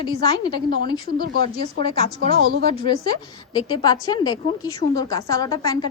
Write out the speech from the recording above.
Design, এটা কিন্তু অনেক সুন্দর গর্জিয়াস করে কাজ করা অল ওভার ড্রেসে দেখতে পাচ্ছেন। দেখুন কি সুন্দর কাজ, সালোয়ারটা প্যান।